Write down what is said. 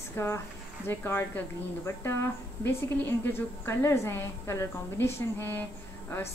इसका जैकार्ड का ग्रीन दुपट्टा। बेसिकली इनके जो कलर्स हैं, कलर कॉम्बिनेशन है।